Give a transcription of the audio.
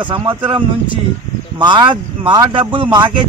సంవత్సరం నుంచి మా డబ్బులు మాకే.